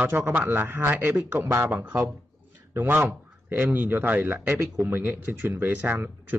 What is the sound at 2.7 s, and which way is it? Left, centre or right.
A man's voice, right.